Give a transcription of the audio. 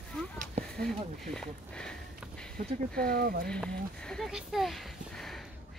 현상 이렇게 있고. 도착했어요. 말해주세요. 도착했어요.